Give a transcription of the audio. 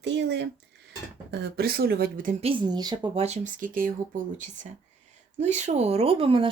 Присолювати будемо пізніше, побачимо, скільки його вийде. Ну і що, робимо.